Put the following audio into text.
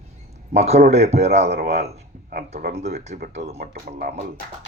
மக்களுடைய பேராதரவால் நான் தொடர்ந்து வெற்றி பெற்றது மட்டுமல்லாமல்.